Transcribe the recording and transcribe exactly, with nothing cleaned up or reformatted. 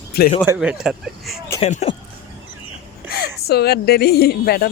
Play boy better কেন? Sugar daddy better.